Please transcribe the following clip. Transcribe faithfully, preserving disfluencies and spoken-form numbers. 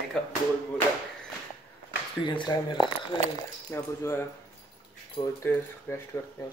का बहुत बुरा एक्सपीरियंस रहा मेरा। यहाँ पर जो है थोड़ी देर रेस्ट करते हैं।